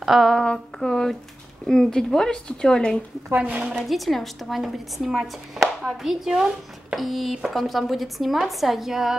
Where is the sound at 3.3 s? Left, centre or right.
Right.